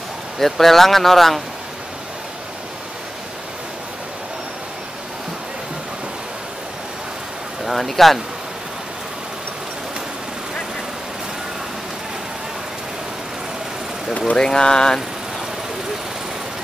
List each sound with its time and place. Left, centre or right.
0.4 s speech: centre
7.6 s speech: centre
14.3 s speech: centre